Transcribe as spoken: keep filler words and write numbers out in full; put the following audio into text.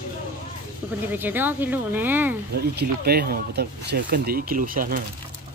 Còn thì bây giờ đó kilo nè. Nó ít kilo bé hả, bắt đầu sẽ cân để ít kilo xa nè.